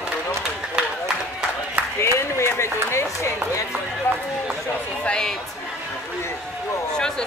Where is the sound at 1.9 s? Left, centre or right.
Left.